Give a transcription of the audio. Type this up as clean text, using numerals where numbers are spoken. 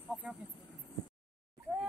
Okay, okay.